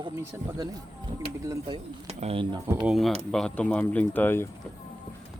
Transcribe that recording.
Ako minsan pag ano eh, yung biglang tayo. Ay naku, oo nga, baka tumambling tayo.